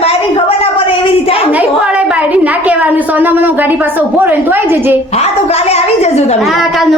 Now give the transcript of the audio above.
બાયરી ખબર ના પડે એવી રીતે. એ નહીં પડે, બાયડી ના કહેવાનું. સોના મનો ગાડી પાસે ઉભો રહીને તું આવી જજે. હા, તો કાલે આવી જજો તમે. હા, કાલ.